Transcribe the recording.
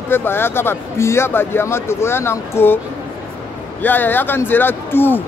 Mpe bayaka bapia badiama, tokoya na nko. Yaya, yaka nzela tu.